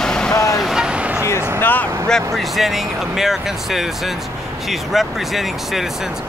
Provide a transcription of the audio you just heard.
Because she is not representing American citizens. She's representing citizens.